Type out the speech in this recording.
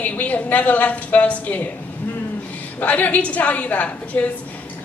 We have never left first gear. But I don't need to tell you that because